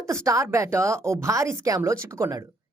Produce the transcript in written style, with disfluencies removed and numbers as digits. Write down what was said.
Star batter ఓ భారీ scam లో చిక్కుకున్నాడు.